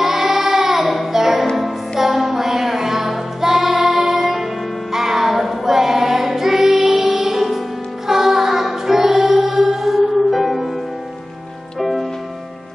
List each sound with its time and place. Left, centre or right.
0.0 s child singing: centre
1.1 s music: centre
4.9 s child singing: centre
8.1 s music: centre
11.8 s music: centre